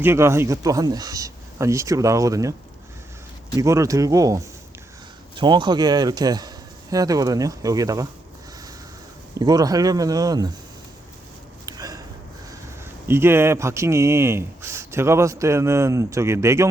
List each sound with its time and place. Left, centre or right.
0.0 s speech: centre
3.6 s speech: centre
9.4 s speech: centre
11.6 s a sound: centre
13.1 s speech: centre